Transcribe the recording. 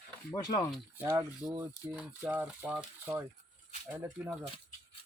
বসলাম আমি। 1 2 3 4 5 6, এলে 3000।